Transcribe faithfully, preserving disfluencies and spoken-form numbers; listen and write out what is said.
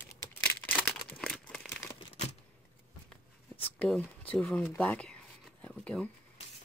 Let's go two from the back. There we go.